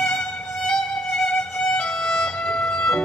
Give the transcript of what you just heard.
(no speech)